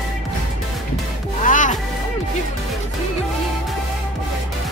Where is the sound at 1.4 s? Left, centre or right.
Left.